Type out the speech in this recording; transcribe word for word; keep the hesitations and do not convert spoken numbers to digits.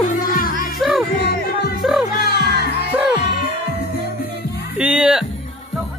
Iya.